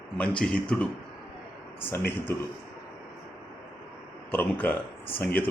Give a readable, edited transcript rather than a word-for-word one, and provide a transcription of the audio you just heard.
మంచి హితుడు, సన్నిహితుడు, ప్రముఖ సంగీత.